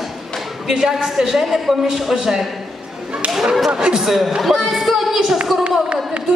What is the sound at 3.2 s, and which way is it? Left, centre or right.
Whip, right.